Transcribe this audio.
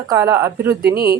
రకాల అభివృద్ధిని.